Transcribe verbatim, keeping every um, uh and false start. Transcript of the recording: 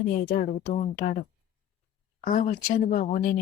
అని అయితే అడుగుతూ ఉంటాడు. ఆ వచ్చాను బాబు, నేను.